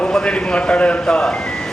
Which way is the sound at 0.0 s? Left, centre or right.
Centre.